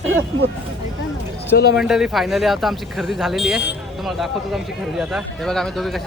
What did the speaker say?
चलो मंडळी, फायनली आता आमची खरेदी झालेली आहे. तुम्हाला दाखवतो आमची खरेदी आता. हे बघा, आम्ही दोघे कसे.